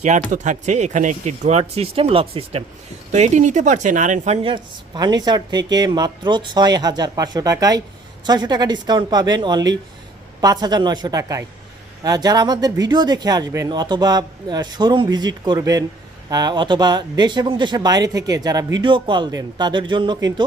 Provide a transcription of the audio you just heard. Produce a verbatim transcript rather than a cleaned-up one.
Chair তো থাকছে, এখানে একটি drawer system, lock system. তো এটি নিতে পারছেন আর N furniture furniture থেকে মাত্র ছয় হাজার পাঁচশো টাকায়। ছয়শো টাকা ডিসকাউন্ট পাবেন, অনলি পাঁচ হাজার নয়শো টাকায়। আহ, যারা আমাদের ভিডিও দেখে আসবেন অথবা শোরুম ভিজিট করবেন আহ, অথবা দেশ এবং দেশের বাইরে থেকে যারা ভিডিও কল দেন, তাদের জন্য কিন্তু।